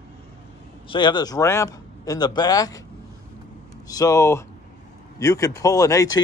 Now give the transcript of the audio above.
So you have this ramp in the back, so you could pull an ATV.